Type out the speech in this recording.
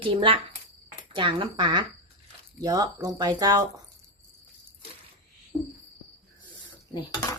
จิมละ จ๋างน้ำป๋า เหยาะลงไปเจ้า นี่